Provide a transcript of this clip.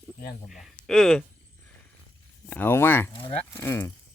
แม่นผมบ่ เออ เอามา เอาละ อืม